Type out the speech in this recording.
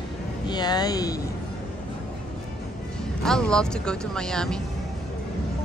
Yay. I love to go to Miami.